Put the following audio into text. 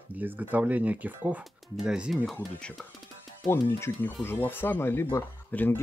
для изготовления кивков для зимних удочек. Он ничуть не хуже лавсана, либо